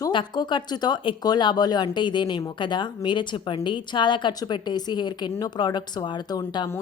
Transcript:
తక్కువ ఖర్చుతో ఎక్కువ లాభాలు అంటే ఇదేనేమో కదా, మీరే చెప్పండి. చాలా ఖర్చు పెట్టేసి హెయిర్కి ఎన్నో ప్రోడక్ట్స్ వాడుతూ ఉంటాము.